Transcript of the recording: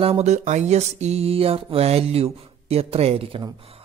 നാലാമത് ISEER value എത്രയായിരിക്കണം?